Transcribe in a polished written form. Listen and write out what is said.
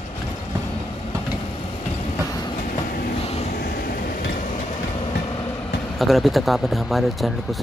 अगर अभी तक आपने हमारे चैनल को।